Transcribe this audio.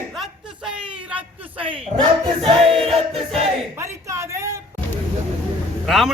ரத்து செய், ரத்து செய், ரத்து செய், ரத்து செய். பறிக்காதே.